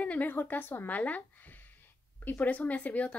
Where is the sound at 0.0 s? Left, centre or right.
Left.